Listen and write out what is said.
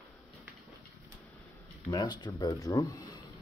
Master bedroom.